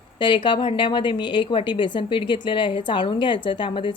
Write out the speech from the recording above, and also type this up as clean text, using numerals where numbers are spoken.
तर एका भांड्यामध्ये मी एक वाटी बेसन पीठ घेतलेलं आहे, चाळून घ्यायचं. त्यामध्ये.